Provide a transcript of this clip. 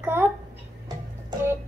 Cup.